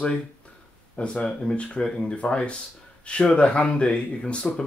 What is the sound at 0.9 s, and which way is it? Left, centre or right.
Speech, left.